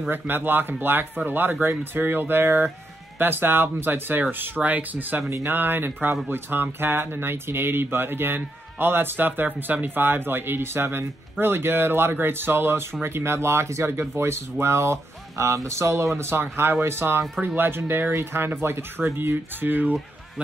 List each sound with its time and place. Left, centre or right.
0.1 s speech: right
16.2 s speech: right
18.1 s speech: right